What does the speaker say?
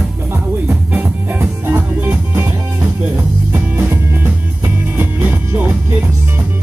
My way, that's the highway, that's the best. Get your kicks.